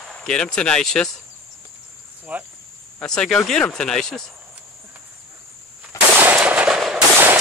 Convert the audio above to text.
Get him, Tenacious. What? I said go get him, Tenacious.